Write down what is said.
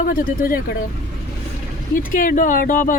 बघत होते तुझ्याकडं. इतके डॉबा.